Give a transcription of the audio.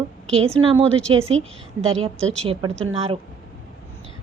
Case నమోదు చేసి దర్యాప్తు చేపడుతున్నారు.